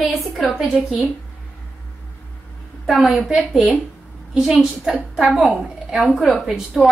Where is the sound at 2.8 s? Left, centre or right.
Centre.